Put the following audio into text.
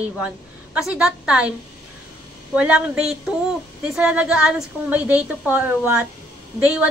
1. Kasi that time, walang day 2. Di sila nag-aanos kung may day 2 pa or what. Day 1.